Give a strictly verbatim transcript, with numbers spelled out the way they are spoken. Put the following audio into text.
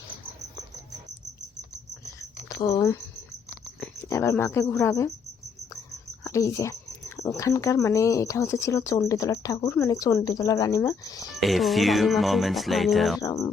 তো এবার মাকে ঘোরাবে। আর এই যে ওখানকার মানে এটা হচ্ছে ছিল চণ্ডীতলার ঠাকুর, মানে চণ্ডীতলার রানীমা। A few moments later.